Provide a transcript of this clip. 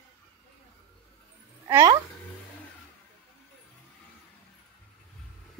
Eh?